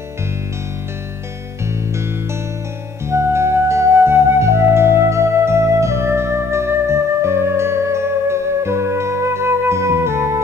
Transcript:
(no speech)